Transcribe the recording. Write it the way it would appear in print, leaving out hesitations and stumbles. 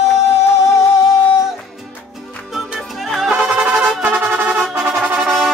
¿Dónde estará?